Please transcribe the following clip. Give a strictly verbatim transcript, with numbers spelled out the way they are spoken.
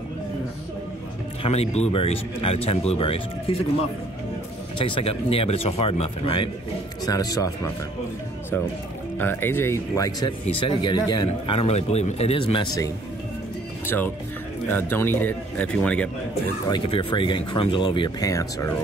How many blueberries out of ten blueberries? It tastes like a muffin. It tastes like a, yeah, but it's a hard muffin, right? It's not a soft muffin. So uh, A J likes it. He said he'd get it again. I don't really believe him. It is messy. So uh, don't eat it if you wanna get, like if you're afraid of getting crumbs all over your pants or